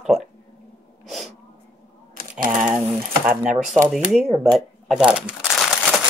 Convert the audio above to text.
And I've never saw these either, but I got them.